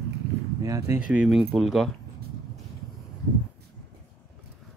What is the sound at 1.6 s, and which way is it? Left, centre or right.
Speech, centre.